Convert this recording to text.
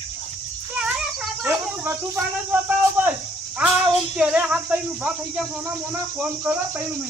એ બધું ગટુભાને જ બતાવો બસ. આ ઓમ ચેરે હાથ થઈને ઊભા થઈ ગયા, સોના મોના કોમ કરો 3 મહિના.